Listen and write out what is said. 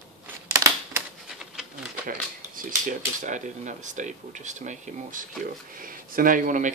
Okay, so you see I've just added another staple just to make it more secure. So now you want to make